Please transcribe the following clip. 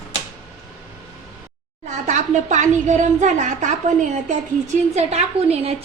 आता आपलं पाणी गरम झालं. आता आपण आहे ना त्यात ही चिंच टाकून आहे ना.